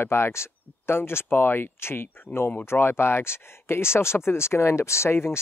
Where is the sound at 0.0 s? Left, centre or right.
Left.